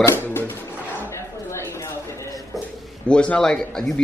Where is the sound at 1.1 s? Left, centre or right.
Left.